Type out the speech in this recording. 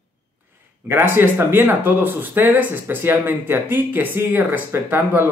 Gracias también a todos ustedes, especialmente a ti que sigue respetando a los